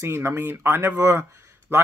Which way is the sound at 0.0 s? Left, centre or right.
Right.